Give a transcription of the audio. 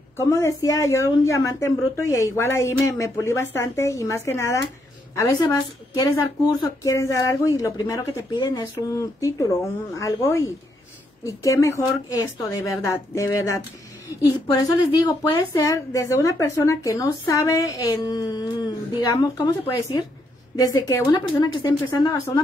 Como decía yo, un diamante en bruto, y igual ahí me pulí bastante. Y más que nada, a veces vas, quieres dar curso, quieres dar algo y lo primero que te piden es un título, un algo, y qué mejor esto, de verdad, de verdad. Y por eso les digo, puede ser desde una persona que no sabe en, digamos, ¿cómo se puede decir? Desde que una persona que está empezando hasta una